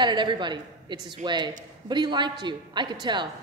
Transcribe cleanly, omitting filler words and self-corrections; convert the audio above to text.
At everybody. It's his way. But he liked you. I could tell.